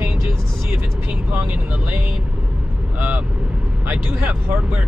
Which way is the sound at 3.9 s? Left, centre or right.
Right.